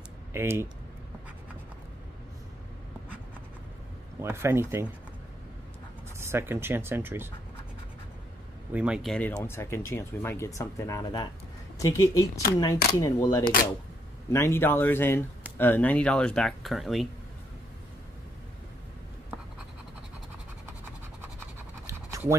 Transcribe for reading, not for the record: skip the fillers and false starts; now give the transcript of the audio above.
8. Well, if anything, second chance entries. We might get it on second chance. We might get something out of that. Ticket 1819 and we'll let it go. $90 in, $90 back currently.